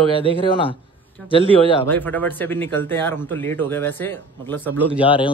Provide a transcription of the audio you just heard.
हो गया, देख रहे हो ना, जल्दी हो जा भाई, फटाफट से अभी निकलते हैं यार, हम तो लेट हो गए वैसे, मतलब सब लोग जा रहे हैं।